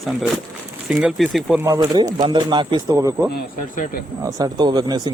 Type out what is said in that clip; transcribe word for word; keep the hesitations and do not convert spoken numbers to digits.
Hundred single ಪೀಸಿಗೆ phone ಮಾಡಬೇಡ್ರಿ. ಬಂದ್ರೆ ನಾಲ್ಕು ಪೀಸ್ ತಗೋಬೇಕು. Set set. Set ತಗೋಬೇಕು ನೀವು.